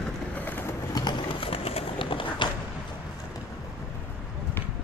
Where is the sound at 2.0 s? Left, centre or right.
Left.